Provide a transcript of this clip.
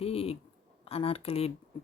Anarkali.